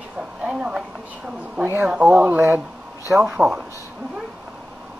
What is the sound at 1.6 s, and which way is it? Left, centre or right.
Speech, right.